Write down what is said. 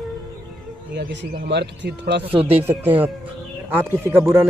या किसी का, हमारे तो थोड़ा सा तो देख सकते हैं आप किसी का बुरा।